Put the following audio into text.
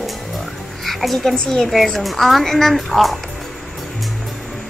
As you can see, there's an on and an off.